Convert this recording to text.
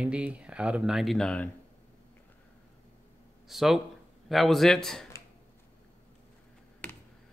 90 out of 99. So that was it.